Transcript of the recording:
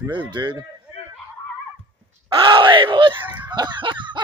Move, dude. Oh, Evil!